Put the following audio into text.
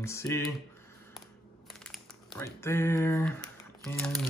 See right there and